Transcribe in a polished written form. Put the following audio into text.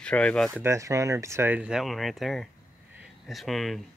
Probably about the best runner besides that one right there. This one